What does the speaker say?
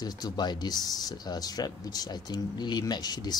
to buy this strap, which I think really match this.